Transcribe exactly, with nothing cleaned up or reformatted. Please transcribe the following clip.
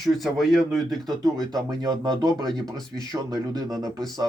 Воєнної диктатури, там мені одна добра, непросвіщена людина написала.